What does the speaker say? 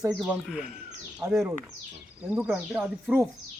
ఎస్ఐకి పంపించండి అదే రోజు, ఎందుకంటే అది ప్రూఫ్.